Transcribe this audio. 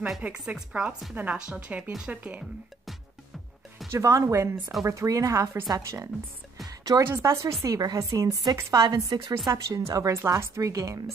My pick 6 props for the national championship game. Javon Wims, over 3.5 receptions. Georgia's best receiver has seen 6, 5, and 6 receptions over his last 3 games.